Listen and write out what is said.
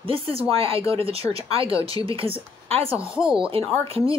This is why I go to the church I go to, because as a whole in our community,